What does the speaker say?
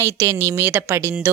అయితే నీ మీద పడిందో.